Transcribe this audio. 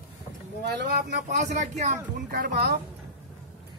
मोबाइलवा अपना पास रखिए, हम फोन करवाओ।